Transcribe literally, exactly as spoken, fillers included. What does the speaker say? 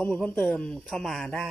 ข้อมูลเพิ่มเติมเข้ามาได้